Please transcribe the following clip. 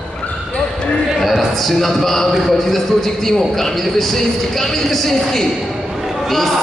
Teraz 3 na 2 wychodzi zespół Dzik Teamu. Kamil Wyszyński, Kamil Wyszyński! I